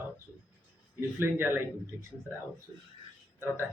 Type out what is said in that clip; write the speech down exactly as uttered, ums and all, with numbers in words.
రావచ్చు, influenza like infections రావచ్చు, తర్వాత.